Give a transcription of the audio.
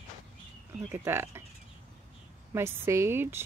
Look at that. My sage.